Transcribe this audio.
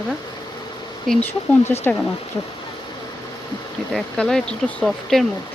350 টাকা মাত্র। এটা এক কালার, এটা একটু সফটের মধ্যে।